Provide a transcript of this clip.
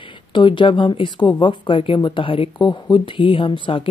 तो जब हम इसको वक्फ करके मुतहर्रिक को खुद ही हम साकिन।